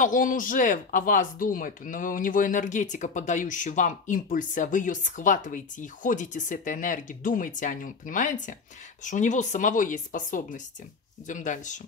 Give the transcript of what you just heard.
Он уже о вас думает, но у него энергетика, подающая вам импульсы, а вы ее схватываете и ходите с этой энергией, думаете о нем, понимаете? Потому что у него самого есть способности. Идем дальше.